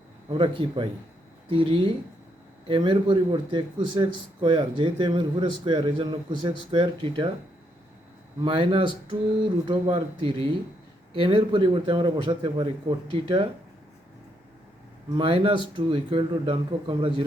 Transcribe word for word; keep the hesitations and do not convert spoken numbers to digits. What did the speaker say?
আমরা কি পাই three M এর পরিবর্তে কুসেক স্কোয়ার যেহেতু এম এর উপরে স্কোয়ার এই জন্য cosec square theta minus two root over three N এর পরিবর্তে আমরা বসাতে পারি cot theta minus two equal to ডান পক্ষ আমরা জিরো।